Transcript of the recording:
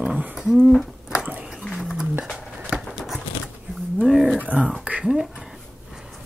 And there, okay.